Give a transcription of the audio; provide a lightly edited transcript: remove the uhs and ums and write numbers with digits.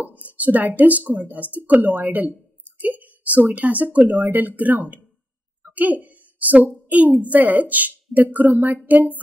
So that is called as the colloidal. Okay, so it has a colloidal ground. Okay, so in which the chromatin